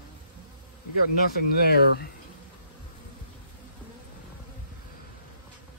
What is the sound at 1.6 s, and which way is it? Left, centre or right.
Speech, left.